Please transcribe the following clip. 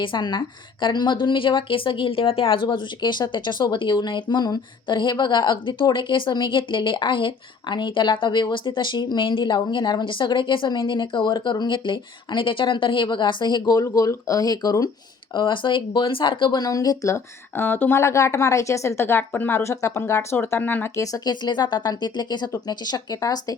केसांना, कारण मधून मी जेव्हा केस घेईल तेव्हा ते आजूबाजूचे केस त्याच्यासोबत येऊ नयेत म्हणून. तर हे बघा, अगदी थोडे केस मी घेतलेले आहेत आणि त्याला आता व्यवस्थित अशी मेहंदी लावून घेणार, म्हणजे सगळे केस मेहंदीने कवर करून घेतले. आणि त्याच्यानंतर हे बघा, असं हे गोल गोल हे करून असं एक बनसारखं बनवून घेतलं. तुम्हाला गाठ मारायची असेल तर गाठ पण मारू शकता, पण गाठ सोडताना ना केस खेचले जातात आणि तिथले केस तुटण्याची शक्यता असते.